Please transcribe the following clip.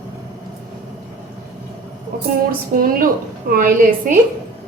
ఒక 3 స్పూన్లు ఆయిల్ వేసి.